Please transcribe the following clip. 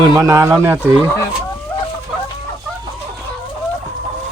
มื่นมานานแล้วเนี่ยตี ครับ